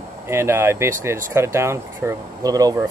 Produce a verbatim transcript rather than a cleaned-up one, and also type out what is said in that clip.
And I uh, basically I just cut it down for a little bit over a